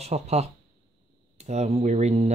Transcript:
Hopper. We're in